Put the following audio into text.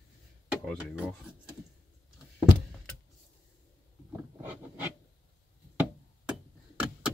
Positive off.